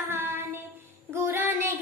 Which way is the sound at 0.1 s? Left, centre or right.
Right.